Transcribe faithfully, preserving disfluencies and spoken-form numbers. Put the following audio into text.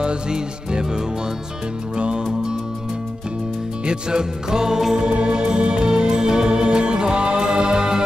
He's never once been wrong. It's a cold, hard.